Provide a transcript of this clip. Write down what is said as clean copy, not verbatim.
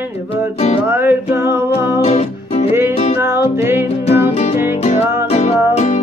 You put your life down. In, out, in, out, you take me on the road.